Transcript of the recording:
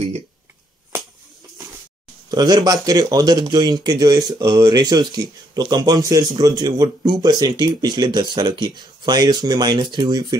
हुई है। तो अगर बात करें अदर जो इनके जो रेशियोज की, तो compound sales growth जो वो 2% थी पिछले 10 सालों की, 5 ईयर्स में -3 हुई, फिर।